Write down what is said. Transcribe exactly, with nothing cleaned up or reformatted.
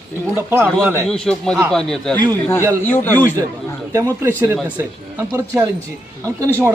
गुंडा फळ आडवा आलाय. यू शेप मध्ये पाणी येतं. U L U त्यामुळे प्रेशर येत नसेल आणि परत चार इंची आणि कनेक्शन.